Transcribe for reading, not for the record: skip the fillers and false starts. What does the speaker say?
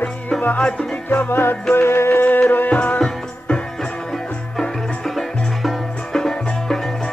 وا اچی کیہ وت گوئے رویان۔